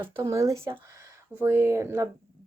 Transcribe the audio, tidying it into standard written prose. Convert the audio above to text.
Втомилися, ви.